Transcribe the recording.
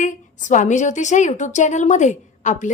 स्वामी ज्योतिष या यूट्यूब चॅनलमध्ये आपले.